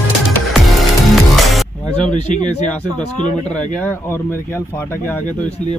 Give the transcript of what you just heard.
भाई साहब ऋषिकेश यहाँ से 10 किलोमीटर रह गया है और मेरे ख्याल फाटक के आगे तो इसलिए